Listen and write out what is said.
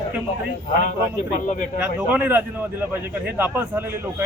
मुख्यमंत्री आणि गृहमंत्री या दोघांनी राजीनामा दिला पाहिजे, कारण हे नापास झालेले लोक आहेत.